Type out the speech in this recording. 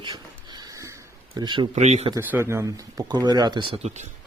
Рішив приїхати сьогодні поковирятися тут.